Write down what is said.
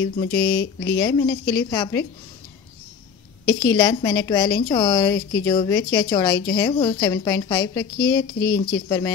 मुझे लिया है मैंने इसके लिए फैब्रिक। इसकी लेंथ मैंने 12 इंच और इसकी जो विड्थ या चौड़ाई जो है वो 7.5 रखी है। 3 इंचज़ पर मैं।